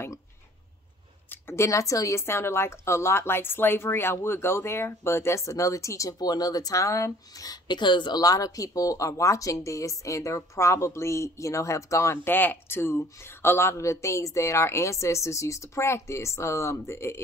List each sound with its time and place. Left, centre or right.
1.3 s speech: left
7.6 s speech: left
12.3 s speech: left